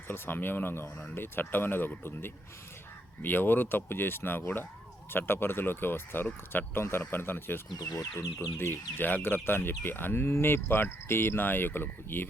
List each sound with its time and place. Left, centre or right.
0.1 s speech: left
7.9 s speech: centre
8.5 s speech: left